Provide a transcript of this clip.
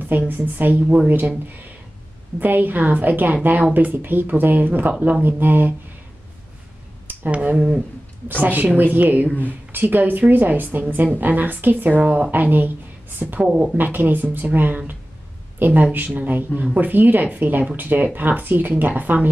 Things and say you're worried, and they have, again, they are busy people, they haven't got long in their session with you to go through those things and ask if there are any support mechanisms around emotionally, or if you don't feel able to do it, perhaps you can get a family.